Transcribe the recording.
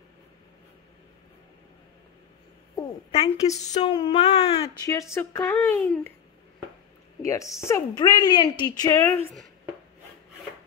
Oh, thank you so much. You're so kind. You're so brilliant, teacher.